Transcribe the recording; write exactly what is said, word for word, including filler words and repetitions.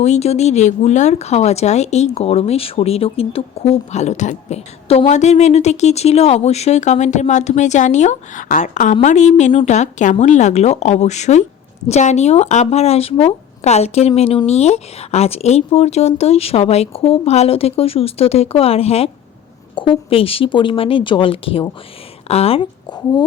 দই যদি রেগুলার খাওয়া যায়, এই গরমে শরীরও কিন্তু খুব ভালো থাকবে। তোমাদের মেনুতে কী ছিল অবশ্যই কমেন্টের মাধ্যমে জানিও, আর আমার এই মেনুটা কেমন লাগলো অবশ্যই জানিও। আবার আসবো কালকের মেনু নিয়ে। আজ এই পর্যন্তই। সবাই খুব ভালো থেকো, সুস্থ থেকো, আর হ্যাঁ, খুব বেশি পরিমাণে জল খেও, আর খুব।